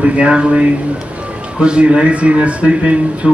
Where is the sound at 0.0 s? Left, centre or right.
Right.